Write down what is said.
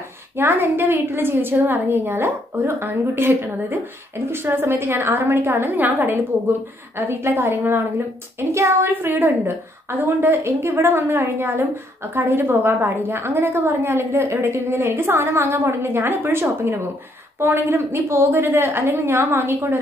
ഞാൻ എന്റെ വീട്ടിൽ ജീവിച്ചതെന്ന് പറഞ്ഞു കഴിഞ്ഞാൽ ഒരു ആൺകുട്ടിയായിട്ടാണ്. അതായത് എനിക്കിഷ്ടമുള്ള സമയത്ത് ഞാൻ 6 മണിക്കാണെങ്കിൽ ഞാൻ കടയിൽ പോകും, വീട്ടിലെ കാര്യങ്ങളാണെങ്കിലും എനിക്ക് ആ ഒരു ഫ്രീഡം ഉണ്ട്. അതുകൊണ്ട് എനിക്ക് ഇവിടെ വന്നു കഴിഞ്ഞാലും കടയിൽ പോകാൻ പാടില്ല അങ്ങനെയൊക്കെ പറഞ്ഞാൽ, അല്ലെങ്കിൽ എവിടേക്കെങ്കിലും എനിക്ക് സാധനം വാങ്ങാൻ പോകണമെങ്കിൽ ഞാൻ എപ്പോഴും ഷോപ്പിങ്ങിന് പോകും. പോകണമെങ്കിലും നീ പോകരുത്, അല്ലെങ്കിൽ ഞാൻ വാങ്ങിക്കൊണ്ട്